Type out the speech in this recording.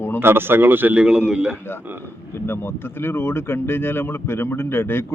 തടസ്സങ്ങളും ശല്യങ്ങളൊന്നും ഇല്ല. പിന്നെ മൊത്തത്തിൽ റോഡ് കണ്ടു കഴിഞ്ഞാൽ നമ്മൾ പിരമിഡിന്റെ ഇടയിൽ.